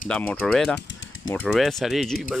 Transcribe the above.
دا موټروی ده، موټروی سرې جی.